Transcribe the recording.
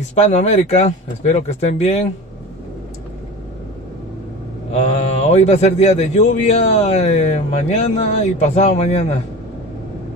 Hispanoamérica. Espero que estén bien. Hoy va a ser día de lluvia, mañana y pasado mañana.